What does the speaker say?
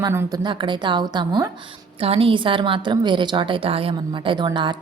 అని ఉంటుంది, అక్కడైతే ఆగుతాము. కానీ ఈసారి మాత్రం వేరే చోట అయితే ఆగామన్నమాట. ఇదిగోండి.